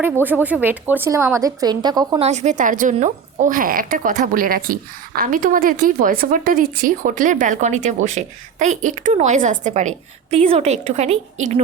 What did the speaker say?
বসে বসে ওয়েট করছিলাম আমাদের ট্রেনটা কখন আসবে তার জন্য। ও হ্যাঁ, একটা কথা বলে রাখি, আমি তোমাদেরকে ভয়েস ওভারটা দিচ্ছি হোটেলের ব্যালকনিতে বসে, তাই একটু নয়েজ আসতে পারে, প্লিজ ওটা একটুখানি ইগনোর।